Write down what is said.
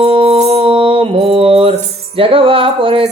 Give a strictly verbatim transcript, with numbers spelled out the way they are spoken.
ಮೂರ್ ಜಗವ.